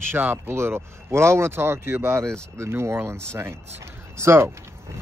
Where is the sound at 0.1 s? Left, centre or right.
Right.